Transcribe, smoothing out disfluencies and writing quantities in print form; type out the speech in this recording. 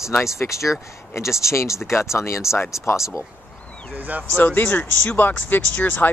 It's a nice fixture, and just change the guts on the inside. It's possible. So these are shoebox fixtures, high